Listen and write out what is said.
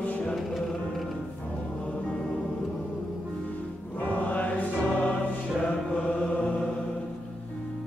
Shepherd, follow. Rise up, shepherd.